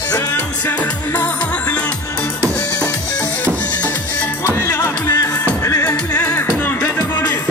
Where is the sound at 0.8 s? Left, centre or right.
Centre.